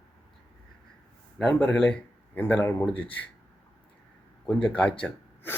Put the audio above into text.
நண்பர்களே, இந்த நாள் முடிஞ்சிச்சு. கொஞ்சம் காய்ச்சல்.